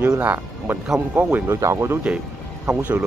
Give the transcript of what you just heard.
Như là mình không có quyền lựa chọn của chú chị, không có sự lựa.